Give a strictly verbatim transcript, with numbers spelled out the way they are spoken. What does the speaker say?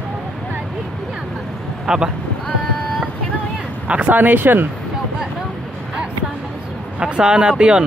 Tadi itunya apa? Apa? Uh, channelnya. Aksa Nation. Coba dong. Aksa Nation. Aksa Nation.